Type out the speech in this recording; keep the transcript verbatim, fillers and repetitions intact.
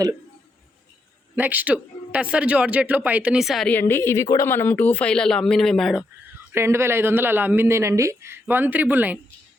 Next tussar జార్జెట్లో Paithani sari అండి. ఇవి కూడా మనం టూ ఫైవ్ అలా అమ్మినవి మేడం. రెండు వేల ఐదు వందలు అలా అమ్మిందేనండి. One triple nine.